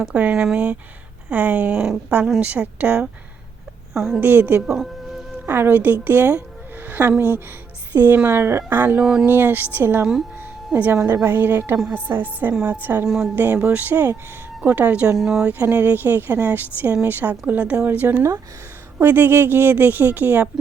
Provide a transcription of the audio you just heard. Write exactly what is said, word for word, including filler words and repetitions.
করেন আমি পালং শাকটা দিয়ে দেব। আর ওই দিক দিয়ে আমি সিম আর আলু নিয়ে আসছিলাম, ওই যে আমাদের বাইরে একটা মাছ আছে, মাছার মধ্যে বসে কোটার জন্য ওইখানে রেখে এখানে আসছি আমি শাকগুলো দেওয়ার জন্য। ওইদিকে গিয়ে দেখি কি।